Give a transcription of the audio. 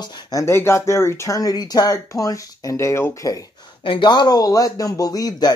and they got their eternity tag punched and they okay. And God will let them believe that.